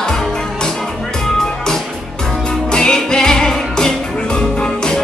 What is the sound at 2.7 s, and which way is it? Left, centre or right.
Music, centre.